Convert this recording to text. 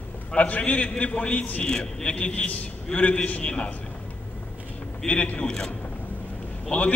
Адже вірять не поліції, як якійсь юридичній назві. Вірять людям. Молодим.